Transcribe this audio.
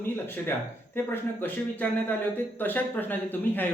लक्ष द्या. ते प्रश्न कसे विचारण्यात आले होते, तशाच प्रश्नाचे तुम्ही ह्या.